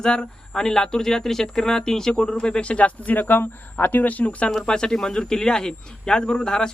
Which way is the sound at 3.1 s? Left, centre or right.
Left.